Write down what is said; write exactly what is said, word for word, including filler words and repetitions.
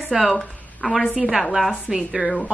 So I wanna see if that lasts me through.